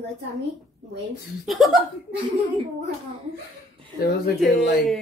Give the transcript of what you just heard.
Looks at me, waves. Wow. There was a good like.